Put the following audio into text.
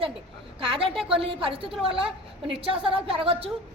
కాదంటే కొన్ని పరిస్థితుల వల్ల నిత్యావసరాలు పెరగచ్చు.